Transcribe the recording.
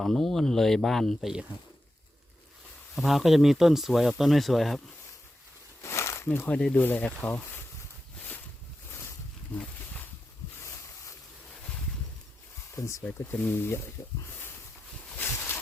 ฝั่งนู้นเลยบ้านไปอีกครับ มะพร้าวก็จะมีต้นสวยกับต้นไม่สวยครับ ไม่ค่อยได้ดูแลเขา ครับ ต้นสวยก็จะมีเยอะอยู่